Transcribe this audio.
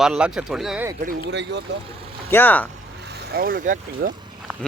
વાર લાગશે થોડી. ઘડી ઊભું રહી ગયો તો. ક્યાં? આ ઓલું ટ્રેક્ટર છે.